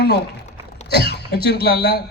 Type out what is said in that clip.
வச்சிருக்கலாம்ல.